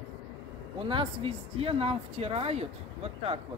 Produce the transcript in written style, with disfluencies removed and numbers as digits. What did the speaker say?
У нас везде нам втирают вот так вот.